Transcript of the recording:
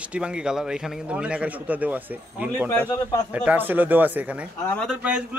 মিষ্টি বাঙ্গি কালার, এখানে কিন্তু মিনাকারি সুতা দেওয়া আছে, গ্রিন কন্ট্রাস্ট, টার্সেলও দেওয়া আছে এখানে। আর আমাদের প্রাইসগুলো।